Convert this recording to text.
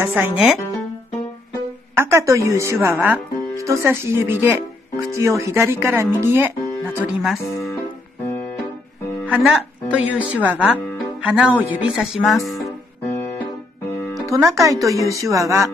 ださいね。赤という手話は人差し指で口を左から右へなぞります。花という手話は鼻を指さします。トナカイという手話は